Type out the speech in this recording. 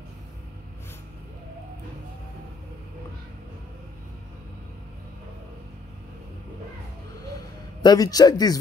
Now, if you check this.